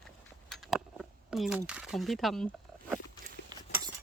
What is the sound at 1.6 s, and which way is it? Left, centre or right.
Speech, centre.